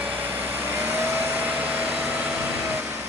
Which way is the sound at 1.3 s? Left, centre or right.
Right.